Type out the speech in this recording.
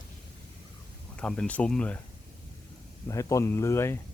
ทำเป็นซุ้มเลย แล้วให้ต้นเลื้อย